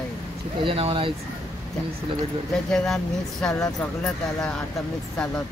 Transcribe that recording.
So तेज्या नांवान आयज तुमी सेलिब्रेट करता. तेजे मीस जाला, सगळें जाला, आतां मीस जालो.